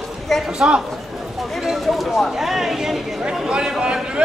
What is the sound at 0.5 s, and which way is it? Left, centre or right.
Speech, centre.